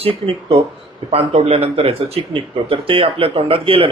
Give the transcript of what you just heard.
चीक निघतो, ते पान तोडल्यानंतर याचा चीक निघतो, तर ते आपल्या तोंडात गेलं.